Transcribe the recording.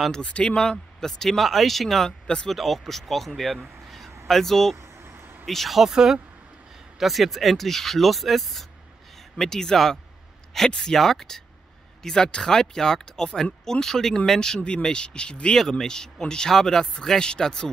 Anderes Thema, das Thema Eichinger, das wird auch besprochen werden. Also ich hoffe, dass jetzt endlich Schluss ist mit dieser Hetzjagd, dieser Treibjagd auf einen unschuldigen Menschen wie mich. Ich wehre mich und ich habe das Recht dazu.